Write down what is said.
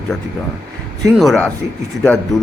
জাতিকা। সিংহ রাশি কিছুটা।